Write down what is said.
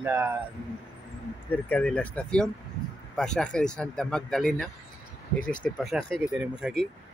Cerca de la estación, pasaje de Santa Magdalena, es este pasaje que tenemos aquí.